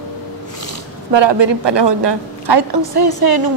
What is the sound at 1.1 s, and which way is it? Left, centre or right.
A woman's voice, right.